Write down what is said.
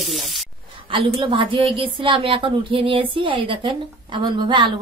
দিলাম। আলুগুলো ভাজি হয়ে গিয়েছিল, আমি এখন উঠিয়ে নিয়েছি। এই দেখেন এমন ভাবে আলু।